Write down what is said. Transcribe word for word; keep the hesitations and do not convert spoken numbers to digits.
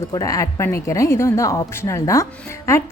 கூட ஆட் பண்ணிக்கிறேன். இது வந்து ஆப்ஷனல் தான். ஆட்.